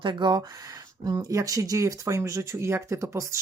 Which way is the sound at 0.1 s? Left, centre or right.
Right.